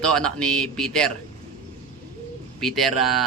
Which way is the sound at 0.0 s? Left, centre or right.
Centre.